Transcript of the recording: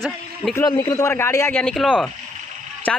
निकलो निकलो, तुम्हारा गाड़ी आ गया, निकलो।